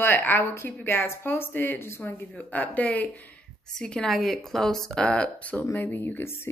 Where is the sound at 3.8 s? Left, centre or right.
Centre.